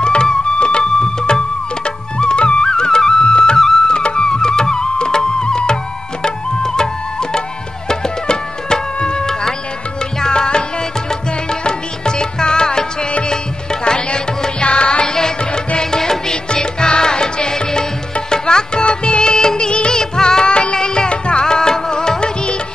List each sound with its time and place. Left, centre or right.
0.0 s music: left
3.5 s music: centre
3.8 s music: left
10.2 s tabla: left
11.6 s music: left
13.8 s music: left
15.1 s music: centre
19.3 s music of bollywood: left
19.9 s music: left